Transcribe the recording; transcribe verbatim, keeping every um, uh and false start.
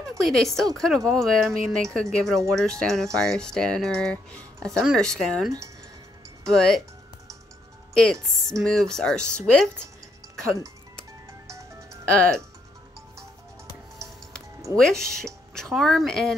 Technically, they still could evolve it. I mean, they could give it a Water Stone, a Fire Stone, or a Thunderstone. But its moves are Swift, uh, Wish, Charm, and